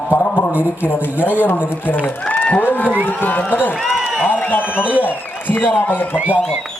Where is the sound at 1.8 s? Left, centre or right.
Left.